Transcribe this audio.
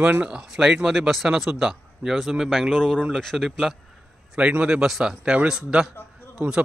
even फ्लाईटमध्ये बसतानासुद्धा, ज्यावेळेस तुम्ही बँगलोरवरून लक्षद्वीपला फ्लाईटमध्ये बसता त्यावेळेसुद्धा तुमचं